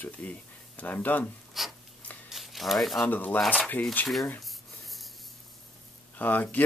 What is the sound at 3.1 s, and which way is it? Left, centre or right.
Speech, left.